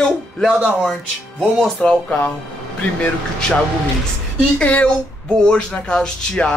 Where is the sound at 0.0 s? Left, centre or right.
Centre.